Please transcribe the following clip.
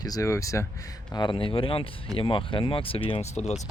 З'явився гарний варіант Yamaha NMAX об'ємом 125.